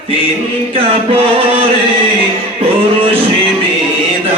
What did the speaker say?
তিন কাপড়ে পুরুষ।